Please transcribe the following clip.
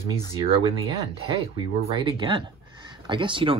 Me 0 in the end. Hey, we were right again. I guess you don't